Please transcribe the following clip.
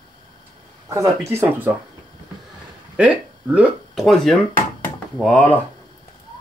Très appétissant tout ça. Et le troisième, voilà.